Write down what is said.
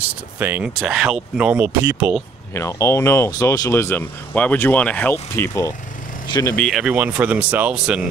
Thing to help normal people. You know, oh no, socialism. Why would you want to help people? Shouldn't it be everyone for themselves and